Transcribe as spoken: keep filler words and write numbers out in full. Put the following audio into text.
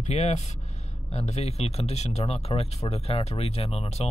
P F, and the vehicle conditions are not correct for the car to regen on its own.